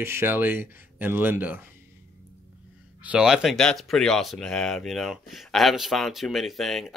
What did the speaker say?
Shelly, and Linda. So I think that's pretty awesome to have, you know. I haven't found too many things.